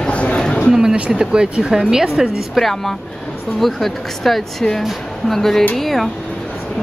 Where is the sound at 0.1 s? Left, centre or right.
Left.